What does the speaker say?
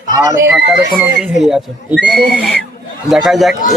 আর ভাতারকোন অব্দি হেরে আছে, ঠিক আছে? দেখা যাক।